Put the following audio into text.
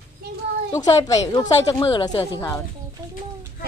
ลูกใส่ไปลูกใส่จักมือแล้วเสื้อสีขาว